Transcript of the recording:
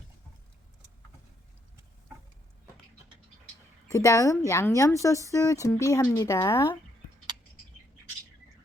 그 다음 양념 소스 준비합니다.